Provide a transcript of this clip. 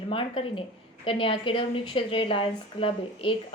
નિર્માણ કરીને કન્યા કેળવણી ક્ષેત્રે લાયન્સ ક્લબે એક